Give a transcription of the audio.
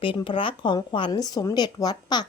เป็นพระของขวัญสมเด็จวัดปาก